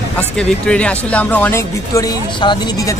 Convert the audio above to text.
আজকে victory day, আসলে আমরা অনেক ভিক্টোরি সারাদিনই দিতে।